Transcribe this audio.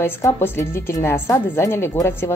Войска после длительной осады заняли город Севастополь.